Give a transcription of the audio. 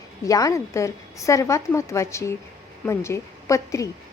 यानंतर सर्वात महत्त्वाची म्हणजे पत्री.